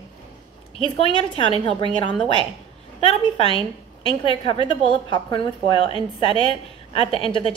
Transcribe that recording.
He's going out of town and he'll bring it on the way. That'll be fine. Aunt Claire covered the bowl of popcorn with foil and set it at the end of the